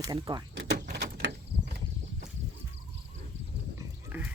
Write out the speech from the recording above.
กันก่อน